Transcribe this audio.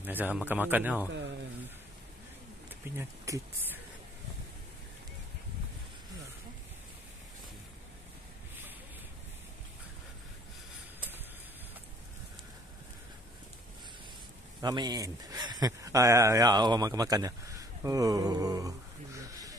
Ada makan-makan tau. Tepinya kids. Ramen. Ya, orang makan-makan ya. Oh.